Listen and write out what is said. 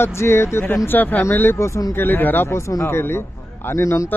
जी आहे ती तुमच्या फॅमिलीपासून केली, घरापासून केली आणि नंतर.